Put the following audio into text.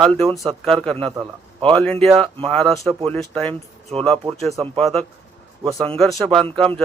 देऊन सत्कार करण्यात आला. All India Maharashtra police times सोलापूरचे संपादक व संघर्ष बांधकाम.